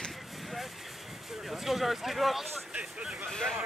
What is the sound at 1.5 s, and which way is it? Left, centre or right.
Speech, centre.